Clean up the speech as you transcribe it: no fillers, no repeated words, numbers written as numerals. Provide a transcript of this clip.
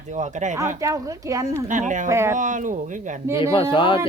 สิออกก็ได้เนาะ เอาเจ้าคือเขียน นั่นแล้ว 68 บ่รู้คือกัน ปีพศ